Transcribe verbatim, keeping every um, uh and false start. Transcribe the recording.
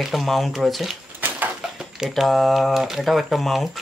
একটা মাউন্ট রয়েছে, এটা এটাও একটা মাউন্ট।